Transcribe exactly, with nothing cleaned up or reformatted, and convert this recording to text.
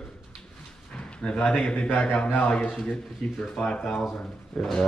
And if, I think if they back out now, I guess you get to keep your five thousand. Yeah.